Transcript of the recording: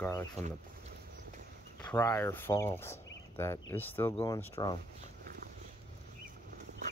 Garlic from the prior falls that is still going strong.